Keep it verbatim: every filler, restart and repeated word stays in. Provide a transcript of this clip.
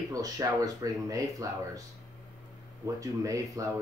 April showers bring Mayflowers. What do Mayflowers